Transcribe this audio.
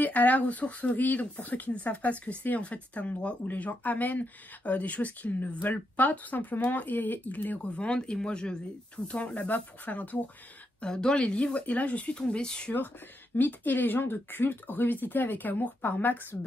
À la ressourcerie, donc pour ceux qui ne savent pas ce que c'est, en fait c'est un endroit où les gens amènent des choses qu'ils ne veulent pas tout simplement et ils les revendent. Et moi je vais tout le temps là-bas pour faire un tour dans les livres. Et là je suis tombée sur Mythes et légendes cultes revisités avec amour par Max